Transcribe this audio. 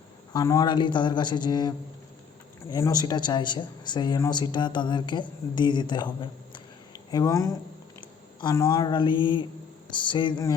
আনোয়ার আলী তাদের কাছে যে এনওসিটা চাইছে, সেই এনওসিটা তাদেরকে দিয়ে দিতে হবে। এবং আনোয়ার আলী সেই।